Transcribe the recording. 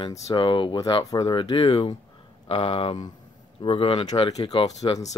And so without further ado, we're going to try to kick off 2017.